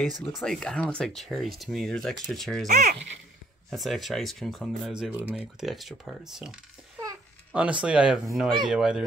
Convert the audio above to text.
It looks like, I don't know, it looks like cherries to me. There's extra cherries on it. That's the extra ice cream cone that I was able to make with the extra parts. So honestly, I have no idea why they're